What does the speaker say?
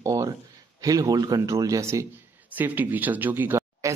और hill hold control जैसे safety features जो कि।